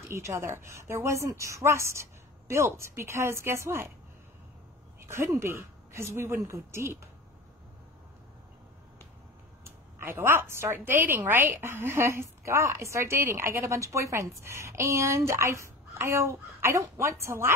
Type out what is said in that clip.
Each other. There wasn't trust built because guess what? It couldn't be, because we wouldn't go deep. I go out, start dating, right? I go out, I start dating. I get a bunch of boyfriends, and I go, I don't want to lie.